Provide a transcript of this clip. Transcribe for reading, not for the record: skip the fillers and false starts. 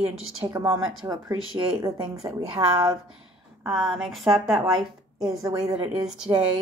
And just take a moment to appreciate the things that we have. Accept that life is the way that it is today.